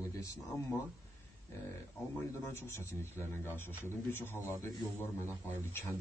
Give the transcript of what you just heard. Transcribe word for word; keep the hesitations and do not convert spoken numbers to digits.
Getsin. Amma e, Almaniyada mən çox çətinliklərlə qarşılaşırdım. Bir çox hallarda yollar məni aparırdı kənd.